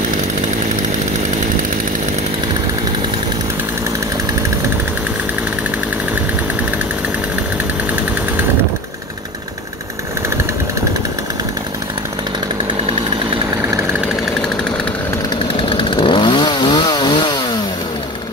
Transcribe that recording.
(no speech)